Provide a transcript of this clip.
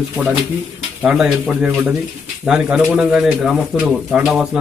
చేసుకోవడానికి తాండా ఏర్పాటు చేయబడ్డది. దానికి అనుగుణంగానే గ్రామస్తులు తాండావాసులు.